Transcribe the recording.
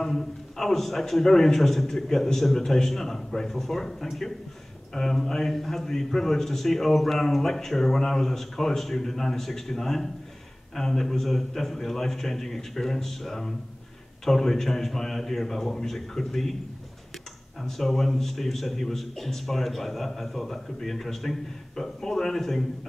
I was actually very interested to get this invitation, and I'm grateful for it. Thank you. I had the privilege to see Earle Brown lecture when I was a college student in 1969, and it was definitely a life-changing experience. Totally changed my idea about what music could be. And so when Steve said he was inspired by that, I thought that could be interesting. But more than anything,